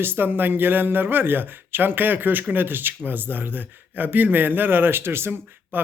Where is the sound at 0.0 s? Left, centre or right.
Right.